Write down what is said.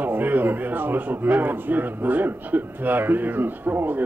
He's as strong.